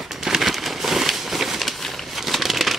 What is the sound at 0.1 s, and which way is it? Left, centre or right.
Crumpling, centre.